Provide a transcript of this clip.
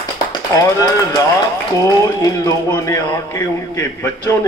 और रात को इन लोगों ने आके उनके बच्चों ने।